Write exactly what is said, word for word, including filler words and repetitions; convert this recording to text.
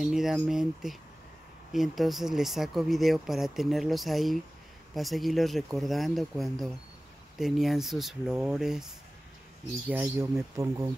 Detenidamente. Y entonces les saco video para tenerlos ahí, para seguirlos recordando cuando tenían sus flores. Y ya yo me pongo un